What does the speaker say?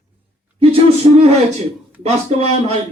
কিছু শুরু হয়েছে, বাস্তবায়ন হয়নি।